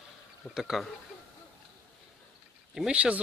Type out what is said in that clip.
Отака. І ми зараз.